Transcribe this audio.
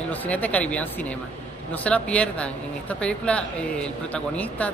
En los cines de Caribbean Cinema. No se la pierdan. En esta película el protagonista